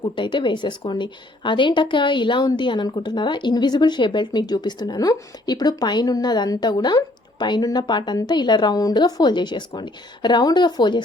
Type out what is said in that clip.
కుట్టు అయితే వేసేసుకోండి. అదేంటక్క ఇలా ఉంది అని అనుకుంటున్నారా? Invisible shape belt మీకు చూపిస్తున్నాను. ఇప్పుడు పైన ఉన్నదంతా కూడా, పైనున్న పార్ట్ అంతా ఇలా రౌండ్గా ఫోల్డ్ చేసేసుకోండి. రౌండ్గా ఫోల్డ్.